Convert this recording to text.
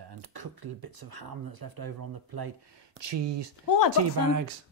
And cooked little bits of ham that's left over on the plate, cheese, tea bags.